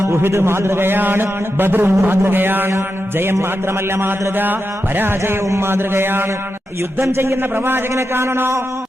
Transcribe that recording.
ഉഹുദ് മാതൃകയാണ്, ബദ്റും മാതൃകയാണ്. ജയം മാത്രമല്ല മാതൃക, പരാജയവും മാതൃകയാണ്. യുദ്ധം ചെയ്യുന്ന പ്രവാചകനെ കാണണോ?